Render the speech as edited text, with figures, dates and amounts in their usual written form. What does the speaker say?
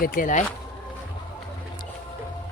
घेतलेला आहे.